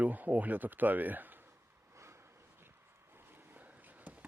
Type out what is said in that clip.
Огляд Октавії.